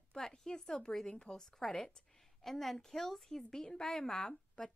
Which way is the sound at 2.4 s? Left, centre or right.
Centre.